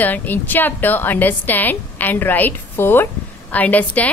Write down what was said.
In chapter Understand and Write 4. Understand.